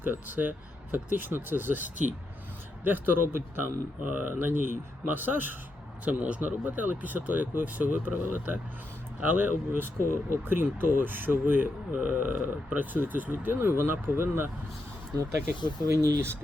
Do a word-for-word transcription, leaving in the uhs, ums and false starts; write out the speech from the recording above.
Це фактично це застій. Дехто робить там е, на ній масаж, це можна робити, але після того, як ви все виправили, так. Але обов'язково, окрім того, що ви е, працюєте з людиною, вона повинна, ну так як ви повинні її.